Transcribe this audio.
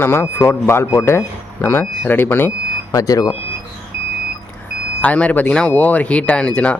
நம்ம ஃப்ளோட் பால் போட்டு நம்ம ரெடி பண்ணி வச்சுருக்கோம். அது மாதிரி பார்த்திங்கன்னா ஓவர் ஹீட்டாக இருந்துச்சுன்னா